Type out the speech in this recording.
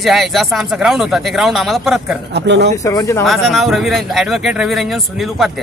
जे आहे, जसं आमचा ग्राउंड होता, ते ग्राउंड आम्हाला परत करणार. आपलं नाव? सर्वांचे नाव? माझं नाव ॲडव्होकेट रविरंजन सुनील उपाध्याय.